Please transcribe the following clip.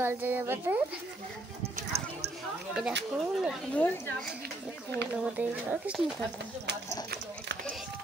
আমাদের দেখুন এখানে এখন আমাদের কৃষ্ণ।